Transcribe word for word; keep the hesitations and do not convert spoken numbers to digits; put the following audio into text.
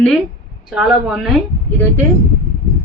చాలా బాగున్నాయి. ఇదైతే.